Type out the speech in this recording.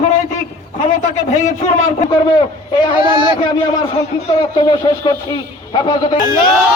অর্থনৈতিক ক্ষমতাকে ভেঙে চুরমার করব, এই আহ্বান রেখে আমি আমার সংক্ষিপ্ত বক্তব্য শেষ করছি। হেফাজতে।